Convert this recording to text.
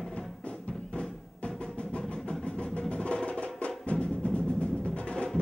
(no speech)